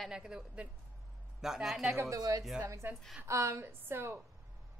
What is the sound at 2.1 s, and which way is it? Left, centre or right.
Speech, right.